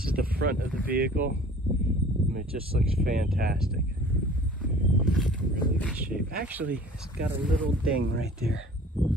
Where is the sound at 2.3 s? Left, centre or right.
Right.